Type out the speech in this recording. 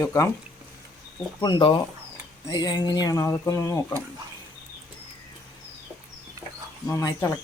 നോക്കാം, ഉപ്പുണ്ടോ എങ്ങനെയാണോ അതൊക്കെ ഒന്ന് നോക്കാം. നന്നായി തിളക്കി.